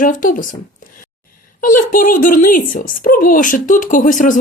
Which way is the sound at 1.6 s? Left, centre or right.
Left.